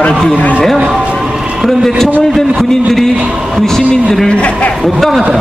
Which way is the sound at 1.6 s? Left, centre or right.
Centre.